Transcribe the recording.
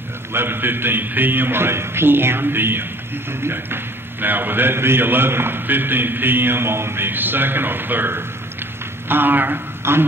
11:15 p.m. or a.m.? PM. PM, okay. Now, would that be 11:15 p.m. on the 2nd or 3rd? Or on